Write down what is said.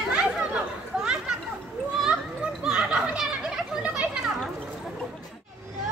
কোন।